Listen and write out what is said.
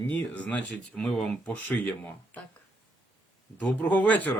Ні, значить, ми вам пошиємо. Так. Доброго вечора!